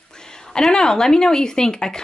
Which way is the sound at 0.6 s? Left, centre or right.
Centre.